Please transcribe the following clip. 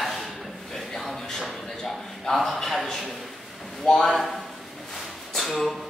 对对对对，然后你的手就在这儿，然后他拍的是 one two。